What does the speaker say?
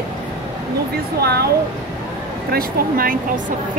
No visual, transformar em calça.